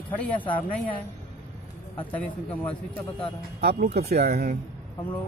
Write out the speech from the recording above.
खड़ी है, साहब नहीं है और तभी से उनका mobile switch off बता रहा है। आप लोग कब से आए हैं? हम लोग।